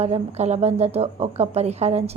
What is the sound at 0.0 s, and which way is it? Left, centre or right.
A woman's voice, right.